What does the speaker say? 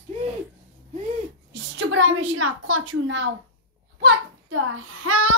You stupid Iron Sheila, I caught you now. What the hell?